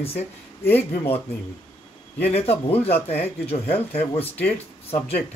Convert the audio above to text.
से एक भी मौत नहीं हुई। ये नेता भूल जाते हैं कि जो हेल्थ है वो स्टेट सब्जेक्ट।